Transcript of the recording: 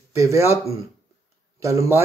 Bewerten. Deine Meinung.